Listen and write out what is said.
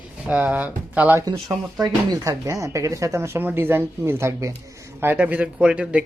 Colour কিন্তু সমস্তটাই কিন্তু মিল থাকবে। হ্যাঁ, প্যাকেটের সাথে আমার সময় ডিজাইন মিল থাকবে। আর এটা ভিতরে কোয়ালিটি।